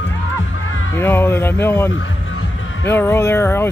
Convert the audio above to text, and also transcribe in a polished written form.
You know, the middle row there, I always